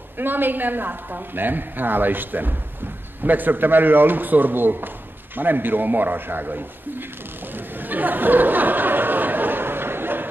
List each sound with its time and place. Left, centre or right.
0.2 s a man's voice: right
7.5 s chatter: right